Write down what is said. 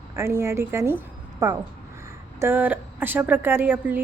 आणि या ठिकाणी पाव. तर अशा प्रकारे आपली.